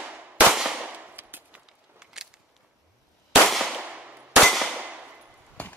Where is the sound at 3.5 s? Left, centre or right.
Centre.